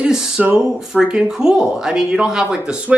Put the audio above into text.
It is so freaking cool. I mean, you don't have like the switch.